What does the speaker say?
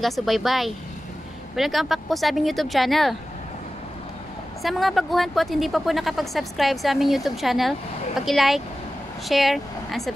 Taga-subaybay. Welcome back po sa aming YouTube channel. Sa mga baguhan po at hindi pa po nakapag-subscribe sa aming YouTube channel, paki-like, share, and subscribe.